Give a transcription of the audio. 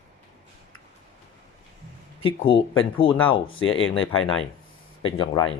ภิกขุเป็นผู้เน่าเสียเองในภายในเป็นอย่างไร?